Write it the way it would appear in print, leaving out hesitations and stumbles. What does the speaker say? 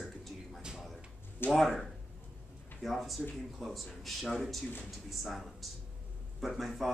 Continued my father. Water! The officer came closer and shouted to him to be silent. But my father.